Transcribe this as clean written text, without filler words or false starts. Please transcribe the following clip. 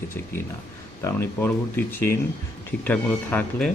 কি না। তার মানে পরবর্তী চেন ঠিকঠাক মতো থাকলে।